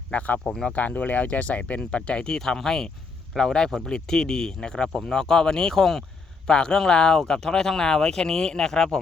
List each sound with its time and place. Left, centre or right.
0.1 s speech: left